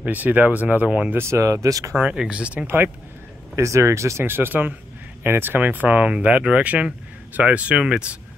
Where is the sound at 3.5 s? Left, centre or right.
Right.